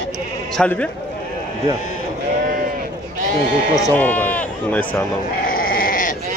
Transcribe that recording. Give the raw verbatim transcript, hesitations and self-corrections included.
شحال البيع؟ بيع نقول ثلاثة وأربعين. الله يسهل.